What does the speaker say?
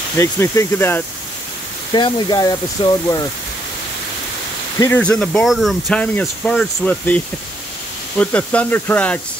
Makes me think of that Family Guy episode where Peter's in the boardroom timing his farts with the Thundercracks.